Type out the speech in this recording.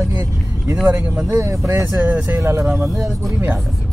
அதுக்கு இதுவரைக்கும் வந்து பிரதேச செயலாளராக வந்து அதுக்கு உரிமையாளர்.